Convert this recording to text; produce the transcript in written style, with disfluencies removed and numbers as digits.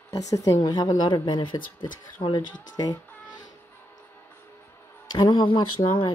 That's the thing, we have a lot of benefits with the technology today. I don't have much longer.